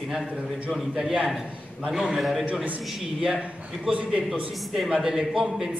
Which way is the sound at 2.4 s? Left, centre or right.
Right.